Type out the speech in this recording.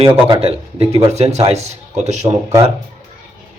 Cockatiel দেখতে পাচ্ছেন size কত চমৎকার।